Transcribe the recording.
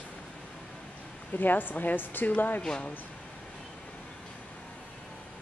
It also has two live wells.